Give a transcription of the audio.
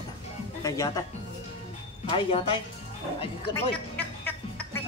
ទៅយកទៅហើយយកទៅហើយគិតលុយ។